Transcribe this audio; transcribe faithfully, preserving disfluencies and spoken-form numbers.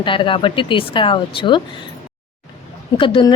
ఉంటారు కాబట్టి తీసుకురావచ్చు. ఇంకా దున్న.